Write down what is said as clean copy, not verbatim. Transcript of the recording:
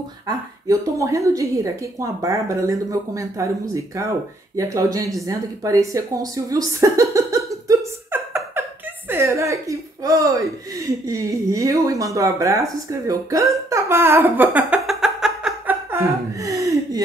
Ah, eu tô morrendo de rir aqui com a Bárbara lendo meu comentário musical e a Claudinha dizendo que parecia com o Silvio Santos. Que será que foi? E riu e mandou um abraço e escreveu: "Canta, Bárbara!" E